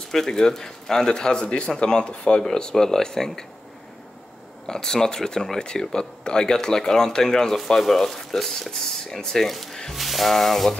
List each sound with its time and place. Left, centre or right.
0.1 s speech: centre
2.4 s speech: centre
4.6 s speech: centre
9.9 s music: centre